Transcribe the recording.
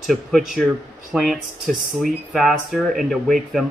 To put your plants to sleep faster and to wake them